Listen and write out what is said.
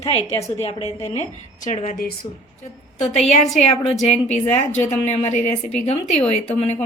થાય ત્યાં સુધી આપણે તેને ચડવા દઈશું. તો તૈયાર છે આપણો જૈન પીઝા. જો તમને અમારી રેસીપી ગમતી હોય તો મને